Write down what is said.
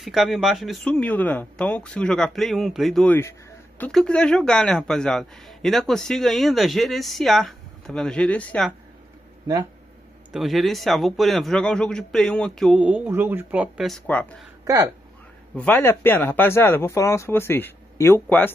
Ficava embaixo, ele sumiu, né? Então eu consigo jogar Play 1, Play 2, tudo que eu quiser jogar, né, rapaziada? Ainda consigo ainda gerenciar, tá vendo? Gerenciar, né? Então gerenciar, vou, por exemplo, jogar um jogo de Play 1 aqui ou um jogo de próprio PS4. Cara, vale a pena, rapaziada. Vou falar uma coisa pra vocês. Eu quase